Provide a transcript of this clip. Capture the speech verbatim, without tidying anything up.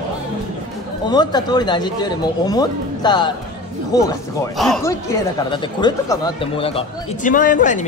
思った通りの味っていうよりも思った方がすごい。すっごい綺麗だから。だってこれとかもあってもうなんかいちまんえんぐらいに。